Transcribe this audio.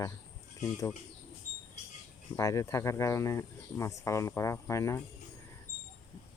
কিন্তু বাইরে থাকার কারণে মাছ পালন করা হয় না।